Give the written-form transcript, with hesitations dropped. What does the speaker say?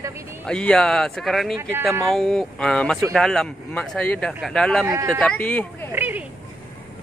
Iya, sekarang ni kita mau masuk dalam. Mak saya dah kat dalam, tetapi.